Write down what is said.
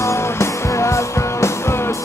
They had no